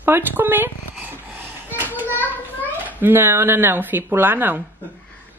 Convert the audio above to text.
Pode comer. Não, não, não, fi, pular não.